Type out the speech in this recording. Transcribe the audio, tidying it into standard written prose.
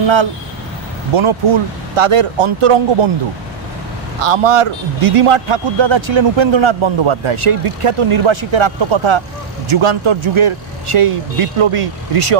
সান্যাল, বনফুল তাদের অন্তরঙ্গ বন্ধু। আমার দিদিমার ঠাকুরদাদা ছিলেন উপেন্দ্রনাথ বন্দ্যোপাধ্যায়, সেই বিখ্যাত নির্বাসিতের আত্মকথা, যুগান্তর যুগের সেই বিপ্লবী ঋষি।